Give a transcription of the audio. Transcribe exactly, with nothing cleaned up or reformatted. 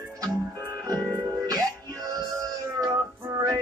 Yet you're afraid.